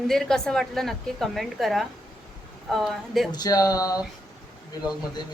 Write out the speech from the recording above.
मंदिर कसं वाटलं नक्की कमेंट करा. पुढच्या व्लॉगमध्ये.